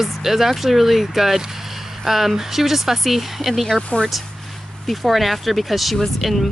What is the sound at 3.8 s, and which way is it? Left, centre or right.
Speech, left.